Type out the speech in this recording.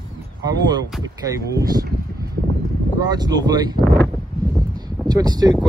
I'll oil the cables. Ride's lovely. 22 quid.